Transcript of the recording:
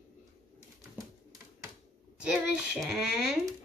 Division.